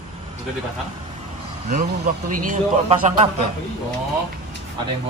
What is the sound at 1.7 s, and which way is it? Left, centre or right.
Speech, right.